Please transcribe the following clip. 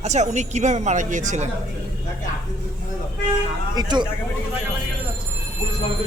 আচ্ছা, উনি কিভাবে মারা গিয়েছিলেন একটু?